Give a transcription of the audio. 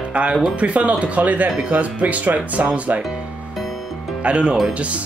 I would prefer not to call it that because Brickstrike sounds like, I don't know, it just